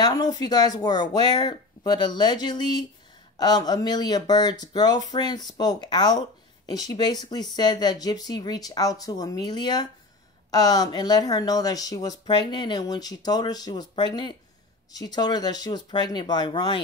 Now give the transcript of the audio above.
I don't know if you guys were aware, but allegedly, Amelia Bird's girlfriend spoke out, and she basically said that Gypsy reached out to Amelia and let her know that she was pregnant. And when she told her she was pregnant, she told her that she was pregnant by Ryan.